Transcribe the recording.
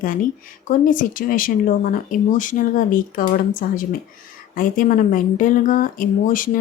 కానీ కొన్ని సిచ్యువేషన్లో మనం ఎమోషనల్గా వీక్ అవ్వడం సహజమే. అయితే మనం మెంటల్గా, ఎమోషనల్.